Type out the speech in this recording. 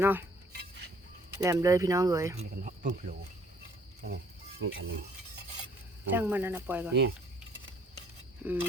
เนาะ แหลมเลยพี่น้องเอ้ย นี่กันเนาะ เพิ่งโผล่ นี่อันนี้ จ้างมันนั่นนะ ปล่อยก่อน นี่